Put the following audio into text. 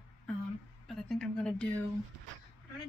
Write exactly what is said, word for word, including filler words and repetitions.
Um, but I think I'm gonna do, I'm gonna